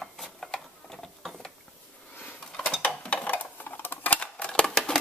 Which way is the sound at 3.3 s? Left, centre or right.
Left.